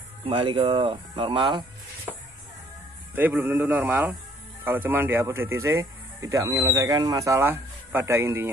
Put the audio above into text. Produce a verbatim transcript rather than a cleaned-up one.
Kembali ke normal. Tapi belum tentu normal. Kalau cuma dihapus D T C tidak menyelesaikan masalah pada intinya.